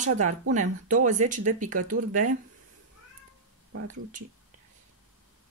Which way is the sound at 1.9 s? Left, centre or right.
Right.